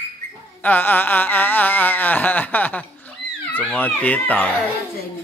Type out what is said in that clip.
啊啊啊啊啊啊啊！怎么跌倒了？